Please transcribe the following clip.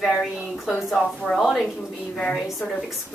Very closed off world and can be very sort of exclusive.